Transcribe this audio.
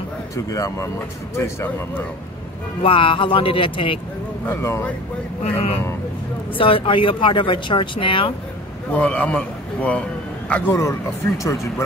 Took it out my mouth, the taste out my mouth. Wow, how long did that take? Not long. Not long. So are you a part of a church now? Well, I go to a few churches, but